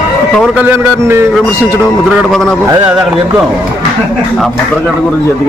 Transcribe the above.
పవన్ కళ్యాణ్ గారిని విమర్శించడం ముద్రగడ పద్మనాభం. అదే అక్కడ చెప్తాం. ఆ ముద్రగడ గురించి ఎందుకు.